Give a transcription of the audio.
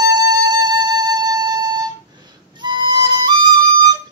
(no speech)